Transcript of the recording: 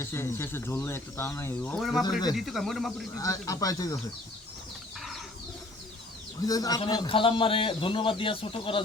শেষে জ্বললে একটু টানা হইব। আপাই ঠিক আছে। আসলে খালাম্মারে ধন্যবাদ দিয়া ছোট করা।